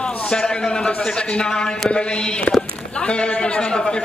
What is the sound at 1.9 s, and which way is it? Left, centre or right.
A man's voice, left.